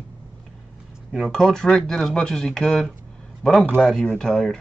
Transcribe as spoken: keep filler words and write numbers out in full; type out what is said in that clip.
You know, Coach Richt did as much as he could, but I'm glad he retired.